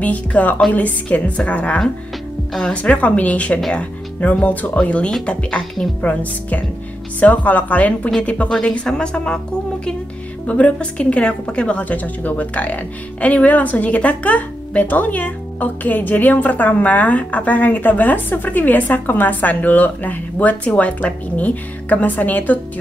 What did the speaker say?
Lebih ke oily skin sekarang. Sebenarnya combination ya, normal to oily tapi acne prone skin. So kalau kalian punya tipe kulit yang sama sama aku, mungkin beberapa skincare yang aku pakai bakal cocok juga buat kalian. Anyway, langsung aja kita ke battle-nya. Oke, jadi yang pertama, apa yang akan kita bahas seperti biasa kemasan dulu. Nah, buat si White Lab ini, kemasannya itu